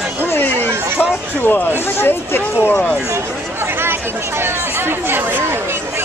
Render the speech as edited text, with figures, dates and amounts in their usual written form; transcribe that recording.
Please talk to us. Shake it for us. It's freaking hilarious.